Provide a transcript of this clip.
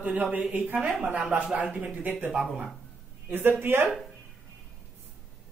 তৈরি হবে এইখানে, মানে আমরা আসলে আলটিমেটলি দেখতে পাবো না। Is that clear?